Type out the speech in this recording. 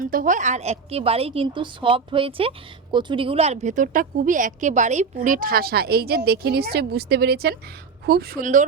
হয় আর একেবারেই কিন্তু সফট হয়েছে কচুরিগুলো, আর ভেতরটা খুবই একেবারেই পুড়ে ঠাসা। এই যে দেখে নিশ্চয়ই বুঝতে পেরেছেন, খুব সুন্দর।